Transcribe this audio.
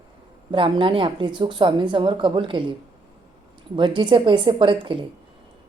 ब्राह्मणाने आपली चूक स्वामींसमोर कबूल केली. भटजीचे पैसे परत केले.